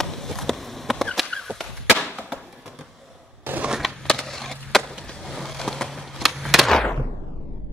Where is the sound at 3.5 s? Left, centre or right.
Right.